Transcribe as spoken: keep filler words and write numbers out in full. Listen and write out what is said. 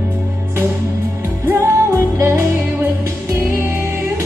จบ เพราะว่าในวันนี้